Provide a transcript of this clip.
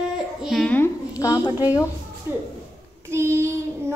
कहाँ पढ़ रही हो?